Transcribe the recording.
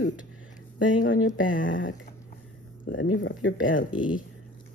Laying on your back. Let me rub your belly.